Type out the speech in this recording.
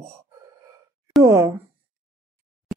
Ja.